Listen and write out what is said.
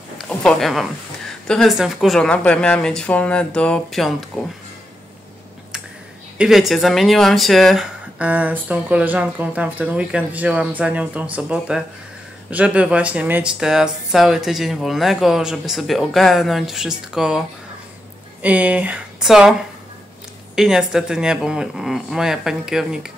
Opowiem wam. Trochę jestem wkurzona, bo ja miałam mieć wolne do piątku. I wiecie, zamieniłam się z tą koleżanką tam w ten weekend, wzięłam za nią tą sobotę, żeby właśnie mieć teraz cały tydzień wolnego, żeby sobie ogarnąć wszystko. I co? I niestety nie, bo moja pani kierownik